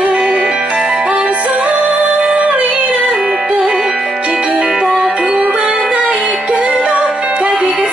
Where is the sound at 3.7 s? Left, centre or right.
Centre.